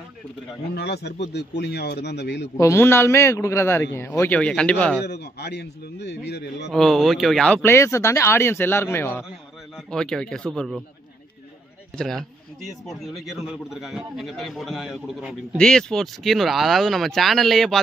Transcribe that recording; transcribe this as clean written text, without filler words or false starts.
கொடுத்துருக்காங்க. 3 நாளாக சர்பத்து கூலிங்காக வருது அந்த வெயிலுக்கு. ஓ, 3 நாளுமே கொடுக்குறதா இருக்கீங்க. ஓகே ஓகே, கண்டிப்பாக. இருக்கும் ஆடியன்ஸ்ல இருந்து வீரர் எல்லாம். ஓ ஓகே ஓகே, அவர் பிளேயர்ஸை தாண்டி ஆடியன்ஸ் எல்லாருக்குமே. Okay okay, super bro. வச்சுருங்க. ஜிஎஸ் ஸ்போர்ட்ஸ் சொல்லி கீரனூர் கொடுத்துருக்காங்க. எங்க பேரையும் போட்டு நாங்கள் கொடுக்குறோம் அப்படின்னு. ஜிஎஸ் ஸ்போர்ட்ஸ் கீரனூர், அதாவது நம்ம சேனல்லையே.